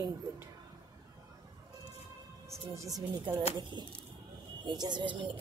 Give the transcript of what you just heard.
Good. इसके नीचे से भी निकल रहा है, देखिए नीचे से भी इसमें।